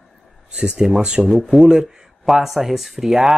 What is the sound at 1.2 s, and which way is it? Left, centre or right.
Speech, centre.